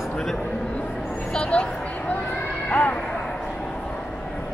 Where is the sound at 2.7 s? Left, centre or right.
Left.